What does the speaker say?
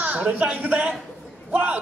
それじゃあ行くぜ。 One。